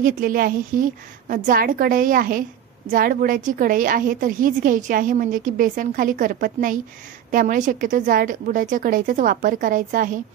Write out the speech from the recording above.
घेतलेली आहे. ही जाड कढई आहे, जाड बुडाची कढई आहे, तर हीच घ्यायची आहे, म्हणजे की बेसन खाली करपत नाही, त्यामुळे शक्यतो जाड बुडाच्या कढईचाच वापर करायचा आहे.